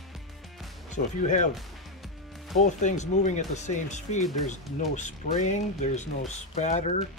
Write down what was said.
So if you have both things moving at the same speed, there's no spraying, there's no spatter.